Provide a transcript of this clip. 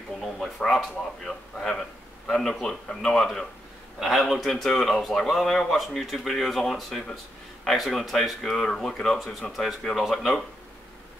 People normally fry tilapia. I have no clue. I have no idea. And I hadn't looked into it. I was like, well, maybe I'll watch some YouTube videos on it, see if it's actually going to taste good, or look it up, see if it's going to taste good. I was like, nope.